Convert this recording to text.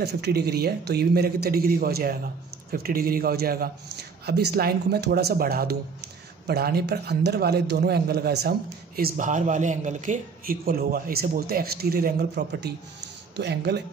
50 degree है तो ये भी मेरा कितने डिग्री का हो जाएगा, 50 डिग्री का हो जाएगा। अब इस लाइन को मैं थोड़ा सा बढ़ा दूँ, बढ़ाने पर अंदर वाले दोनों एंगल का सम इस बाहर वाले एंगल के इक्वल होगा, इसे बोलते हैं exterior angle property. तो एंगल